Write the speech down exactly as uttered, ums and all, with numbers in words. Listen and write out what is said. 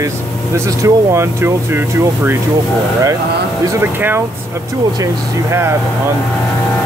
This is two oh one, two oh two, two oh three, two oh four, right? Uh-huh. These are the counts of tool changes you have on.